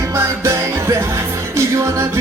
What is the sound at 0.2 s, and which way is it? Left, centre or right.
Music, right.